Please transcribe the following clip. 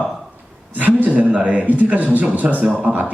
3일째 되는 날에 이틀까지 정신을 못 차렸어요. 아,